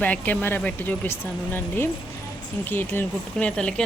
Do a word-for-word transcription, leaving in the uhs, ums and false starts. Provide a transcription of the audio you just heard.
Back camera పెట్టి చూపిస్తాను అండి. ఇంక వీటిని కుట్టుకునే తలకే.